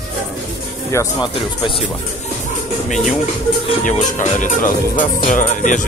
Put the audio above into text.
Я смотрю, спасибо. Меню. Девушка говорит, сразу сдаст.